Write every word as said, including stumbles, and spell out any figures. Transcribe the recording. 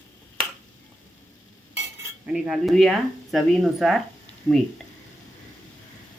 आणि घालूया चवीनुसार मीठ.